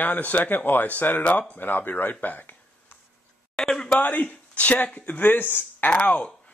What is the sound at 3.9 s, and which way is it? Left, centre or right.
Speech, left.